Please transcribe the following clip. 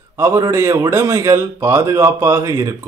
அவருடைய உடைமைகள் பாதுகாப்பாக இருக்கும்.